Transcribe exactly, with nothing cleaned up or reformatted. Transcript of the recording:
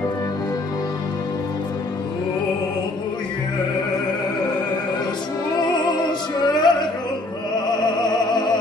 오 예수 새벽.